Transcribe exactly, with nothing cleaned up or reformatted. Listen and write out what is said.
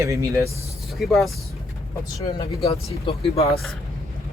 Nie wiem ile, z, chyba z, patrzyłem nawigacji, to chyba z.